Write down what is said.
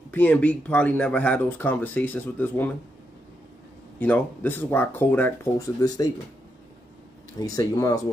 PNB probably never had those conversations with this woman. You know, this is why Kodak posted this statement. And he said, you might as well.